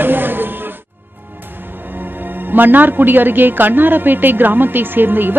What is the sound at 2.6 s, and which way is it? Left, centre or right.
A woman's voice, right.